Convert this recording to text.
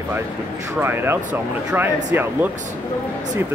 If I would try it out, so I'm gonna try it and see how it looks, see if the